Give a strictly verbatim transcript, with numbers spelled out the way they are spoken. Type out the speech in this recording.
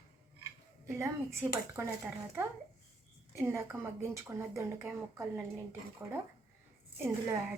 ఇలా మిక్సీ పట్టుకున్న తర్వాత ఇందాక మగ్గించుకున్న దొండకాయ ముక్కలన్నింటిని కూడా ఇందులో యాడ్.